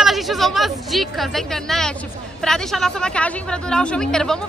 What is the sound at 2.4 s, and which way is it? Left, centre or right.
Speech, centre.